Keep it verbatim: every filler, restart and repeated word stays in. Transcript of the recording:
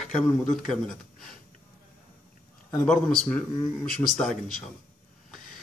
أحكام المدود كاملة. أنا برضو مش مش مستعجل إن شاء الله.